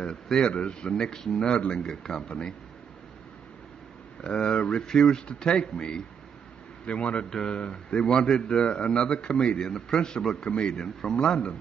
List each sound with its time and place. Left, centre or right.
0.0 s a man's voice: left
4.2 s a man's voice: left
6.9 s a man's voice: left
7.2 s speech: centre
7.5 s a man's voice: left